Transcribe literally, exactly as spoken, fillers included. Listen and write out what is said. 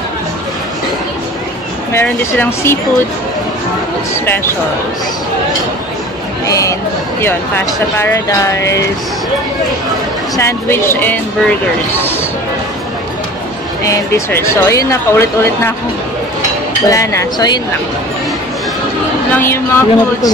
Meron din silang seafood specials. And, yun, Pasta Paradise, sandwich and burgers. And dessert. So, ayun na, paulit-ulit na ako. Wala na. So, ayun lang. Yun lang yung mga foods.